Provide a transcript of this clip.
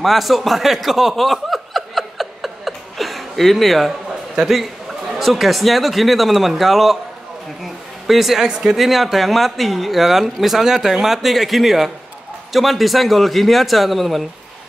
Masuk Pak Eko. Ini ya. Jadi sugesnya itu gini teman-teman, kalau PCX Gate ini ada yang mati ya kan, misalnya ada yang mati kayak gini ya, cuman disenggol gini aja teman-teman.